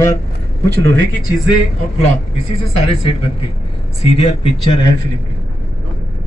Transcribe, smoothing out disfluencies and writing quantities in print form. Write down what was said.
कुछ लोहे की चीजें और क्लॉथ, इसी से सारे सेट बनते हैं, serial, picture and film के।